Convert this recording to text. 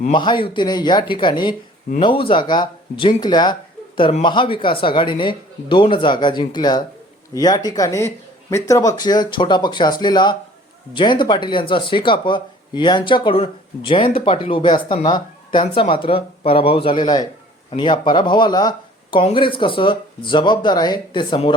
महायुतीने या ठिकाणी 9 जागा जिंकल्या तर महाविकास आघाडीने 2 जागा जिंकल्या. या ठिकाणी मित्रपक्ष, छोटा पक्ष असलेला जयंत पाटील यांचा शेकाप यांच्याकडून जयंत पाटील उभे असताना त्यांचा मात्र पराभव झालेला आहे आणि या पराभवाला काँग्रेस कसं जबाबदार आहे ते समोर.